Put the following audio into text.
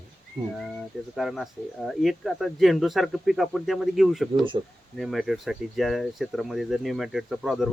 त्याचं कारण असं आहे, एक आता झेंडूसारखं पीक आपण त्यामध्ये घेऊ शकतो. घेऊ शकतो. नेमॅटोडसाठी ज्या क्षेत्रामध्ये जर नेमॅटोडचा प्रादुर्भाव.